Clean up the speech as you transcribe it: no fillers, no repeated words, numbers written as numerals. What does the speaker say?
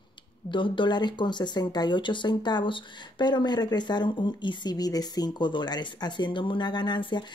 2 dólares con 68 centavos, pero me regresaron un ECB de 5 dólares, haciéndome una ganancia.